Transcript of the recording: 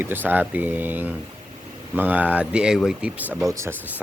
Dito sa ating mga DIY tips about sa sasakyan.